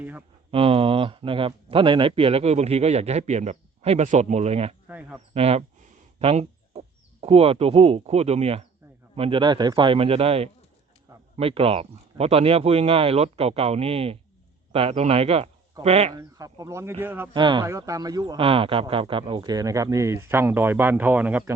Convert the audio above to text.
ครับ อ๋อนะครับ ถ้าไหนๆเปลี่ยนแล้วก็บางทีก็อยากจะให้เปลี่ยนแบบให้มันสดหมดเลยไง ใช่ครับ นะครับ ทั้งขั้วตัวผู้ขั้วตัวเมีย ใช่ครับ มันจะได้สายไฟมันจะได้ ครับ ไม่กรอบ เพราะตอนนี้พูดง่ายๆรถเก่าๆนี่ แตะตรงไหนก็ แปะ ครับความร้อนก็เยอะครับ อ่า ไฟก็ตามอายุอะ ครับครับครับโอเคนะครับ นี่ช่างดอยบ้านท่อนะครับ